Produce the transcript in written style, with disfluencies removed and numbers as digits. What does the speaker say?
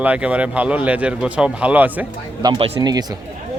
একেবারে ভালো, লেজের গোছাও ভালো আছে। দাম পাইছেন নি কিছু?